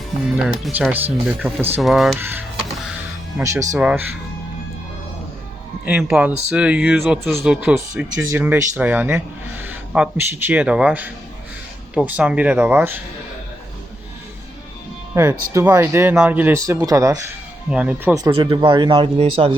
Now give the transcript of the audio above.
Evet, içerisinde kafası var. Maşası var. En pahalısı 139, 325 lira yani. 62'ye de var. 91'e de var. Evet, Dubai'de nargilesi bu kadar. Yani koskoca Dubai nargileyi sadece